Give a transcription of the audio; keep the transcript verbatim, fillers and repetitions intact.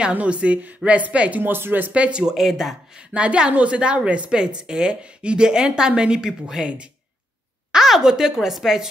I know say respect, you must respect your elder. Na there I know say that respect, eh, e dey enter many people head. How I go take respect?